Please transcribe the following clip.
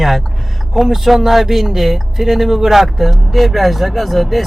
Komisyonlar bindi. Frenimi bıraktım. Debriyajla gazı.